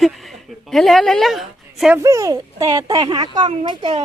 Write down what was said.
เร็วเร็วเร็วเซลฟี่แต่หากล้องไม่เจอ